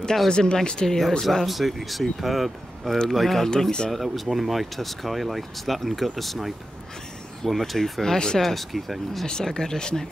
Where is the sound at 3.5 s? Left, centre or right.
Centre.